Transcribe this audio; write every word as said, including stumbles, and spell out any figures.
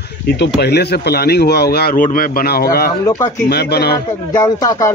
ये तो पहले से प्लानिंग हुआ होगा, रोड मैप बना होगा, हम लोग का किसी मैप बना तरह का जनता का।